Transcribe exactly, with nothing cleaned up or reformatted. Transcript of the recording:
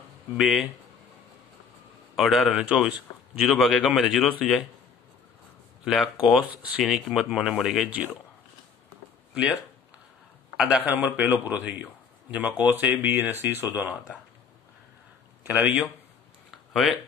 બે, અઢાર અને ચોવીસ. જીરો ભાગ્યા ગમે તે જીરો થઈ જાય, એટલે આ કોસ સીની કિંમત મને મળી ગઈ જીરો. ક્લિયર? આ દાખલા નંબર પહેલો પૂરો થઈ ગયો, જેમાં કોસ એ, બી અને સી શોધવાના હતા. ખ્યાલ આવી ગયો? હવે.